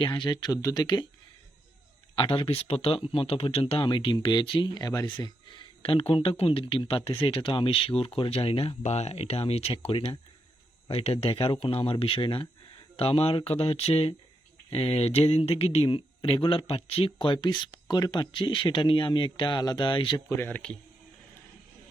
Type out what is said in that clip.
হাঁসের 14 থেকে 18 পিস মতো পর্যন্ত আমি ডিম পেয়েছি এভারেজে। কারণ কোনটা কোন দিন ডিম পাততেছে এটা তো আমি শিওর করে জানি না, বা এটা আমি চেক করি না, বা এটা দেখারও কোনো আমার বিষয় না। তো আমার কথা হচ্ছে, যেদিন থেকে ডিম রেগুলার পাচ্ছি, কয় পিস করে পাচ্ছি সেটা নিয়ে আমি একটা আলাদা হিসেব করে আর কি।